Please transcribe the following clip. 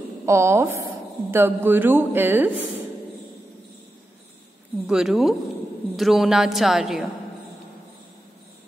Of the Guru is Guru Dronacharya.